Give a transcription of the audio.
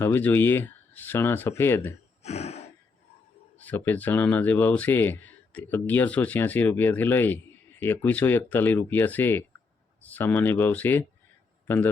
હવે જોઈએ ચણા સફેદ. સફેદ ચણાના જે ભાવ છે તે 1186 રૂપિયાથી લઈ 2141 રૂપિયા છે. સામાન્ય ભાવ છે 15.